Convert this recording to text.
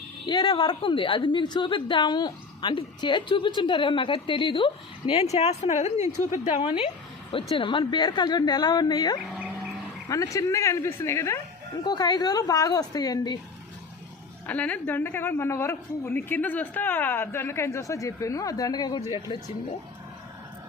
ఏరే వర్క్ ఉంది, అది మీకు చూపిద్దాము అంటే చేసి చూపించుంటారేమో, నాకైతే తెలీదు. నేను చేస్తున్నా కదా, నేను చూపిద్దామని వచ్చాను. మన బీరకాయలు చూడండి ఎలా ఉన్నాయో, మన చిన్నగా అనిపిస్తున్నాయి కదా, ఇంకొక 5 రోజులు బాగా వస్తాయండి. అలానే దొండకాయ కూడా మన వరకు పువ్వు నీ కింద చూస్తా దొండకాయని చూస్తా చెప్పాను. ఆ దొండకాయ కూడా ఎట్లా వచ్చిందో.